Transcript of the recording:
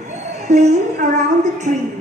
Playing around the tree.